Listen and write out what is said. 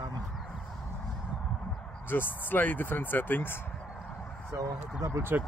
Just slightly different settings. So I have to double check.